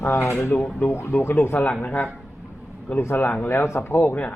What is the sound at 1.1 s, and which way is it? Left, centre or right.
Speech, left.